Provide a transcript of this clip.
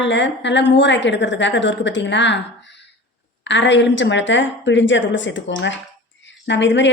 நல்லா மோராக்கி எடுக்கிறதுக்காக அது இருக்குது பார்த்தீங்களா, அரை எலுமிச்சம்பழத்தை பிழிஞ்சு அது உள்ள சேர்த்துக்கோங்க. நம்ம இது மாதிரி.